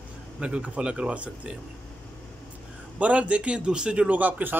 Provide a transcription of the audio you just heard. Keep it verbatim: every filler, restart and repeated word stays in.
नकल कफाला करवा सकते हैं। बहरहाल देखें, दूसरे जो लोग आपके साथ।